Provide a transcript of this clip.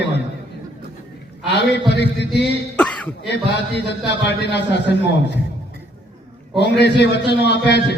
લેવાનું. આવી પરિસ્થિતિ એ ભારતીય જનતા પાર્ટીના શાસનમાં આવશે. કોંગ્રેસે વચનો આપ્યા છે.